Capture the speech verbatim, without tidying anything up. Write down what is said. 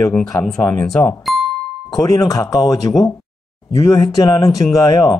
은 감소하면서 거리는 가까워지고 유효 핵전하는 증가하여.